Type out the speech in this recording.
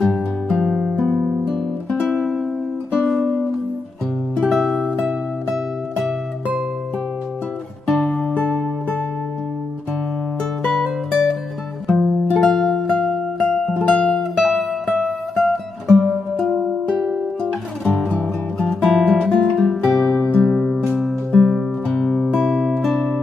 (no speech)